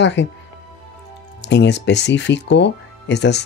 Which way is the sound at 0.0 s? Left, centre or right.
Left.